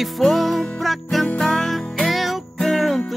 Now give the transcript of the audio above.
Se for pra cantar, eu canto.